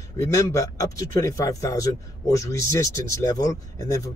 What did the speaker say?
Remember, up to 25,000 was resistance level, and then from